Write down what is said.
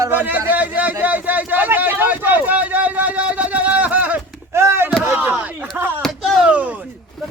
এই।